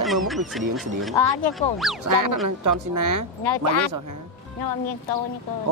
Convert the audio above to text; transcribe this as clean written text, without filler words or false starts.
មើលមុខដូចស្តៀងស្តៀង អត់ទេកូន ស្អាតណាស់ចនស៊ីណា នៅស្អាត សោហា ខ្ញុំអត់មានកូនទេកូន។